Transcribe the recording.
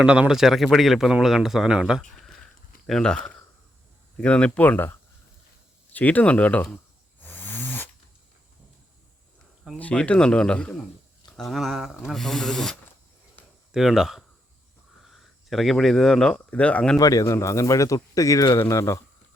കണ്ടോ, നമ്മുടെ ചിറക്കിപ്പടിക്കൽ ഇപ്പോൾ നമ്മൾ കണ്ട സാധനം കണ്ടോ? ഇത് കണ്ടോ, നിൽക്കുന്ന നിപ്പ് കണ്ടോ? ചീറ്റുന്നുണ്ട് കേട്ടോ, ചീറ്റുന്നുണ്ട് കണ്ടോ? അങ്ങനെ അങ്ങനെ സൗണ്ട് എടുക്കും. ഇത് കണ്ടോ ചിറക്കിപ്പടി, ഇത് കണ്ടോ, ഇത് അംഗൻവാടി. അത് കണ്ടോ, അംഗൻവാടി തൊട്ട് കീഴിലാണ് തന്നെ കണ്ടോ.